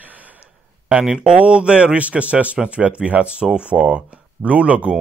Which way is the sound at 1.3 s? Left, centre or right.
Right.